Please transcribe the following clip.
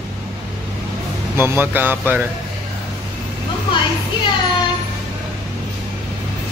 मम्मा कहाँ पर है? Mama is here.